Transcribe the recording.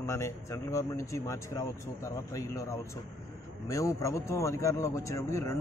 Central government నుంచి మార్చికి రావచ్చు, తర్వాత ఇల్లు రావచ్చు. మేము ప్రభుత్వం అధికారంలోకి వచ్చేటప్పటికి 2.